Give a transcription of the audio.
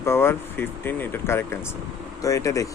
পাওয়ার 15 এটার correct answer. তো এটা দেখি।